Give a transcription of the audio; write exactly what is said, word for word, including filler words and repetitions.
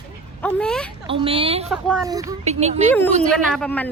เอาไหม เอาแม่ สักวัน ปิกนิกไหม นี่มึงเวลาประมาณ